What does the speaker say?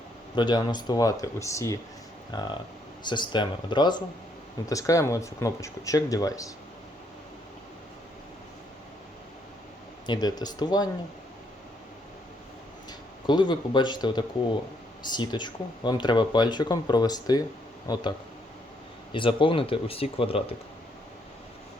Продіагностувати усі системи одразу, натискаємо цю кнопочку Check Device. Іде тестування. Коли ви побачите отаку сіточку, вам треба пальчиком провести отак і заповнити усі квадратики.